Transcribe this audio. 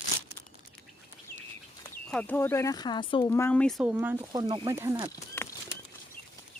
ขอโทษด้วยนะคะ ซูมมั่งไม่ซูมมั่งทุกคนนกไม่ถนัด